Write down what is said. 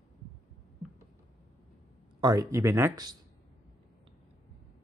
All right, eBay next.